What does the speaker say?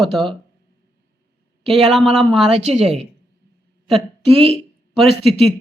होतं की याला मला मारायचेच आहे, तर ती परिस्थितीत.